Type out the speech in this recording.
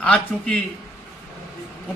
आज चूंकि।